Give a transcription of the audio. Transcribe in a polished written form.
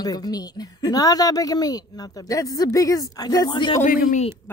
Of meat. Not that big of meat. Not that big. That's the biggest. I don't want that big of meat.